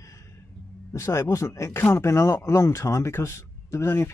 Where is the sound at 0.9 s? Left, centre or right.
Left.